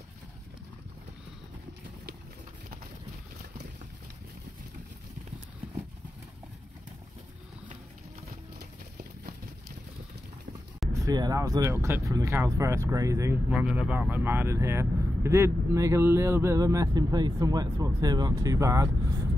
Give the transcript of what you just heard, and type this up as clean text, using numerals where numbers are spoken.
So yeah, that was a little clip from the cows' first grazing, running about like mad in here. They did make a little bit of a mess in place, some wet spots here, but not too bad.